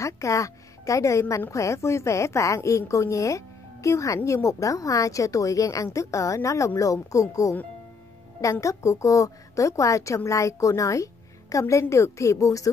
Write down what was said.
HK, cả đời mạnh khỏe, vui vẻ và an yên cô nhé. Kiêu hãnh như một đóa hoa cho tụi ghen ăn tức ở nó lồng lộn cuồn cuộn. Đẳng cấp của cô, tối qua trong live cô nói, cầm lên được thì buông xuống.